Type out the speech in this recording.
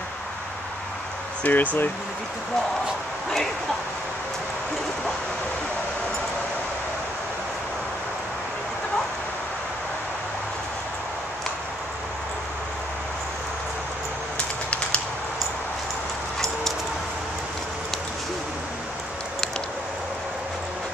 Seriously? I'm gonna get the ball. I'm gonna get the ball. I'm gonna get the ball. Can I get the ball?